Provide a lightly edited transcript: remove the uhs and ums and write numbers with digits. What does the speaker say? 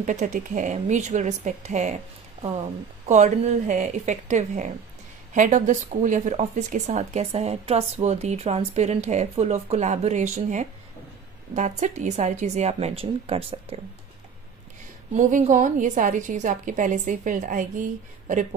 Sympathetic है, mutual respect है, cardinal है, इफेक्टिव है। Head of the school या फिर ऑफिस के साथ कैसा है, ट्रस्टवर्दी, ट्रांसपेरेंट है, full of collaboration है। That's it, ये सारी चीज़ें आप मेंशन कर सकते हो। मूविंग ऑन, ये सारी चीज़ आपकी पहले से ही फिल्ड आएगी। रिपोर्ट।